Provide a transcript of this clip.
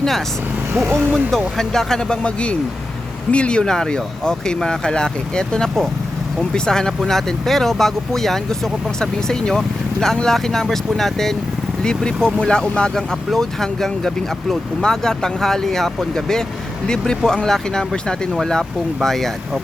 Pinas, buong mundo, handa ka na bang maging milyonaryo? Okay mga kalaki, eto na po. Umpisahan na po natin. Pero bago po yan, gusto ko pang sabihin sa inyo na ang lucky numbers po natin, libre po mula umagang upload hanggang gabing upload. Umaga, tanghali, hapon, gabi. Libre po ang lucky numbers natin, wala pong bayad.